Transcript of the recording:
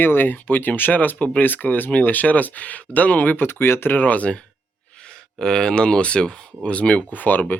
Потім ще раз побризкали, змили ще раз. В даному випадку я три рази наносив змивку фарби.